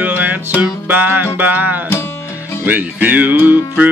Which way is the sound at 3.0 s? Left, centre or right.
Right.